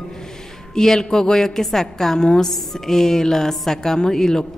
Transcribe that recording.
Y el cogollo que sacamos, la sacamos y lo